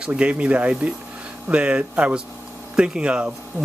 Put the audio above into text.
Actually gave me the idea that I was thinking of.